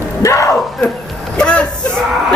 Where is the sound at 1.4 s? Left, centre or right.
Centre.